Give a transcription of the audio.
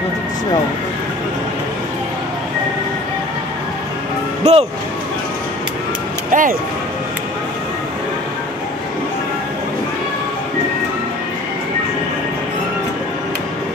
Dat is te snel. Bo! Hey!